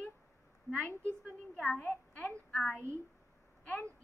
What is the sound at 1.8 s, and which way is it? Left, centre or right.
Speech, left.